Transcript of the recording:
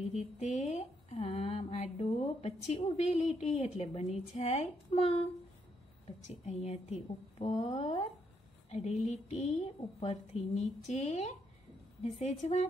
રીતે આમ આડો, પછી ઊભી લીટી, એટલે બની જાય મ. પછી અહીંયાથી ઉપર આડી લીટી, ઉપરથી નીચે ને સેજ.